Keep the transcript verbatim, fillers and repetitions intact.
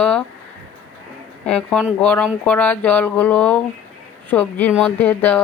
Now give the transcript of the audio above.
এখন গরম করা জলগুলো সবজির মধ্যে দেওয়া।